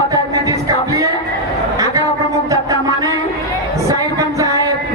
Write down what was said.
आहेत नितीश काबलिये, आखाडा प्रमुख दत्ता माने, साईड पंच आहेत.